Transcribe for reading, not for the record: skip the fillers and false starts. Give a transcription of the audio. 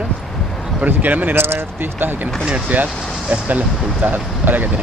Pero si quieren venir a ver artistas aquí en esta universidad, esta es la facultad a la que tienen.